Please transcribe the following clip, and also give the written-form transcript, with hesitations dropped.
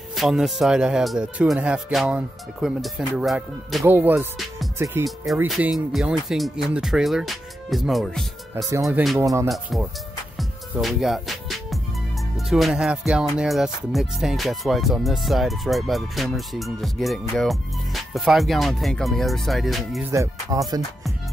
On this side, I have the 2.5 gallon Equipment Defender rack. The goal was to keep everything, the only thing in the trailer is mowers. That's the only thing going on that floor. So we got the 2.5 gallon there. That's the mix tank. That's why it's on this side. It's right by the trimmer, so you can just get it and go. The 5 gallon tank on the other side isn't used that often.